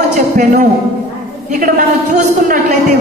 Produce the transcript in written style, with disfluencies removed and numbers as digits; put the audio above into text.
చెప్పాను. ఇక్కడ మనం చూసుకున్నట్లయితే.